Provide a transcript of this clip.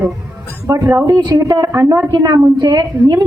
But rowdy sheeter ಅನ್ನೋದಕ್ಕಿಂತ ಮುಂಚೆ ನಿಮ್ಮ.